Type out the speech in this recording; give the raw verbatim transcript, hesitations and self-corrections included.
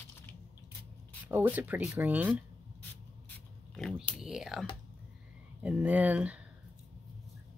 Oh, it's a pretty green. Oh, yeah. And then